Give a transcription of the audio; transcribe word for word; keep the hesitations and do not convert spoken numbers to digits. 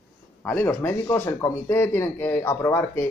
¿Vale? Los médicos, el comité, tienen que aprobar que